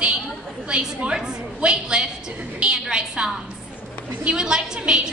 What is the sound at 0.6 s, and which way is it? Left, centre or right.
A woman's voice, centre.